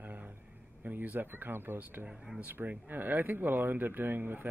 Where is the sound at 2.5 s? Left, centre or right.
Right.